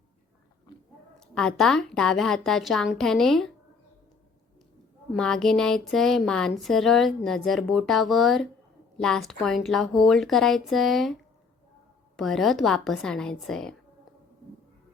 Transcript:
आता डाव्या हाताच्या अंगठ्याने मागे न्यायचंय, मान सरळ, नजर बोटावर, लास्ट पॉइंटला होल्ड करायचंय, परत वापस आणायचंय.